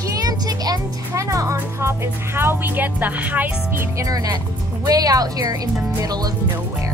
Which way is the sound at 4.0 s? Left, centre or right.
Right.